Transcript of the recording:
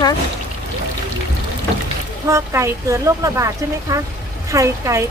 พอไก่เกิดโรคระบาดใช่ไหมคะไข่ไก่